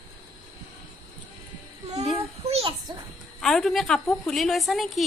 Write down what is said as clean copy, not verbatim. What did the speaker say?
মই শুই আছো। আৰু তুমি কাপোৰ খুলি লৈছা নেকি?